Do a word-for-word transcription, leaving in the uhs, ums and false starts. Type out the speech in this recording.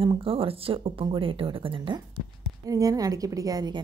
നമുക്ക് കുറച്ച് ഉപ്പും കൂടി ഇട്ട് കൊടുക്കുന്നുണ്ട്. ഇനി ഞാൻ അടുക്കി പിടിക്കാതിരിക്കാൻ.